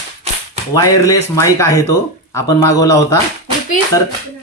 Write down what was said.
Wireless mic आहे, तो आपण मागवला होता. रुपीज तर.